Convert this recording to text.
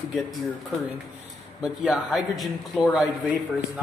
To get your current. But yeah, hydrogen chloride vapor is not.